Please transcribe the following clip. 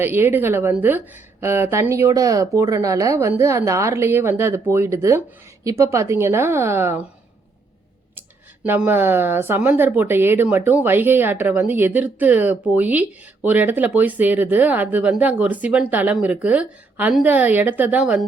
ஏடுகளை வந்து தண்ணியோட போடுறனால வந்து அந்த ஆறுலேயே வந்து அது போயிடுது. இப்போ பார்த்தீங்கன்னா நம்ம சம்பந்தர் போட்ட ஏடு மட்டும் வைகை ஆற்றை வந்து எதிர்த்து போய் ஒரு இடத்துல போய் சேருது. அது வந்து அங்கே ஒரு சிவன் தலம் இருக்குது. அந்த இடத்த தான் வந்து.